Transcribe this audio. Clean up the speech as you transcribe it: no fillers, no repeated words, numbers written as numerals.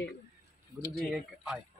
गुरु जी एक आए।